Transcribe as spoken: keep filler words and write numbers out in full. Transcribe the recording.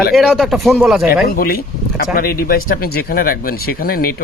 এটাও তো একটা ফোন বলা যায় ভাই। এখন বলি, আপনার এই ডিভাইসটা আপনি যেখানে রাখবেন সেখানে নেটওয়ার্ক।